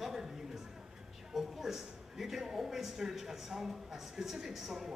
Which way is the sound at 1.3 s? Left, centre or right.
Centre.